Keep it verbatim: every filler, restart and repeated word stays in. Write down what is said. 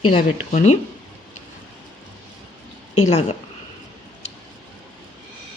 ఇలా పెట్టుకొని ఇలాగ.